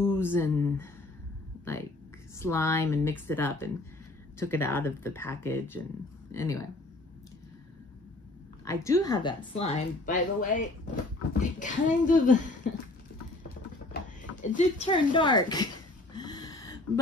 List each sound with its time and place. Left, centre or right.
0.0 s speech: centre
8.6 s speech: centre
11.6 s speech: left
14.4 s a sound: left